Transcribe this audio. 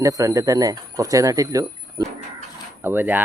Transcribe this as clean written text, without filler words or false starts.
എന്റെ ഫ്രണ്ടിൽ തന്നെ കുറച്ചേ നട്ടിട്ടുള്ളൂ. അപ്പോൾ.